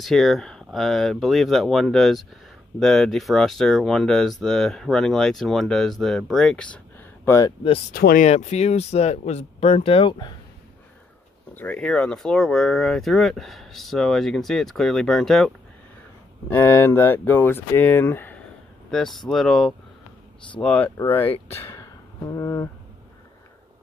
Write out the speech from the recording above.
Here. I believe that one does the defroster, one does the running lights, and one does the brakes. But this 20 amp fuse that was burnt out is right here on the floor where I threw it. So as you can see, it's clearly burnt out. And that goes in this little slot right.